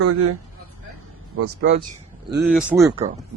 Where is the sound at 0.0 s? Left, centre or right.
Right.